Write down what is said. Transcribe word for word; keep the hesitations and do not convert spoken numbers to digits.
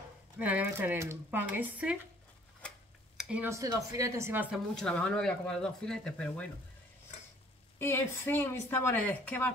Me la voy a meter en el pan este. Y no sé, dos filetes si va a ser mucho. A lo mejor no me voy a comer dos filetes, pero bueno. Y en fin, mis amores, ¿qué va?